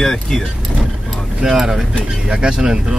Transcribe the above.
De esquina. Claro, viste, y acá ya no entró.